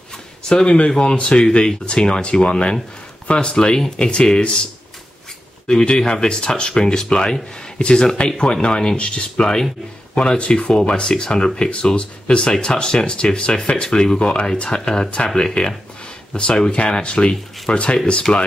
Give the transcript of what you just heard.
So we move on to the T91 then. Firstly, we do have this touchscreen display. It is an 8.9 inch display, 1024 by 600 pixels. As I say, touch sensitive, so effectively we've got a tablet here. So we can actually rotate the display.